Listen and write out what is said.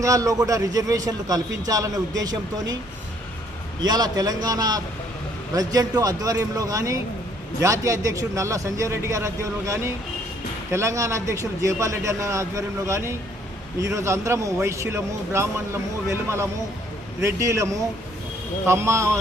రంగాల్లో కూడా రిజర్వేషన్లు కల్పించాలనే ఉద్దేశంతో ఇవాళ తెలంగాణ ప్రెసిడెంట్ ఆధ్వర్యంలో కానీ, జాతీయ అధ్యక్షుడు నల్ల సంజయ్ రెడ్డి గారి ఆధ్వర్యంలో కానీ, తెలంగాణ అధ్యక్షుడు జైపాల్ రెడ్డి అన్న ఆధ్వర్యంలో కానీ ఈరోజు అందరము వైశ్యులము, బ్రాహ్మణులము, వెలుమలము, రెడ్డిలము, కమ్మ.